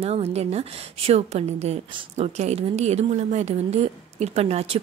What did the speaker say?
வந்து என்ன ஷோ பண்ணுது. ஓகே, இது வந்து எது மூலமாக இதை வந்து இது பண்ண அச்சீவ்.